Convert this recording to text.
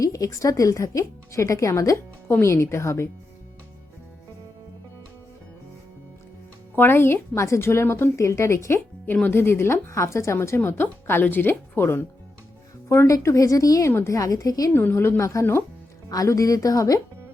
Extra তেল থাকে সেটাকে আমাদের কমিয়ে নিতে হবে। কড়াইয়ে মাছের ঝোলের মতন তেলটা রেখে এর মধ্যে দিয়ে দিলাম হাফ চা চামচের মতো কালো জিরে ফোড়ন। ফোড়নটা একটু ভেজে নিয়ে এর মধ্যে আগে থেকে নুন হলুদ মাখানো আলু দিয়ে দিতে হবে।